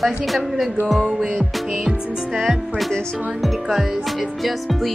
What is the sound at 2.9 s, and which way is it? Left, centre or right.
Speech, centre.